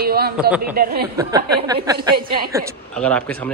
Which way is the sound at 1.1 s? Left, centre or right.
Centre.